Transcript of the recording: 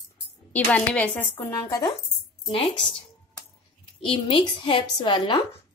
ఇవన్నీ వేసేసుకున్నాం కదా. నెక్స్ట్ ఈ మిక్స్ హెర్బ్స్ వల్ల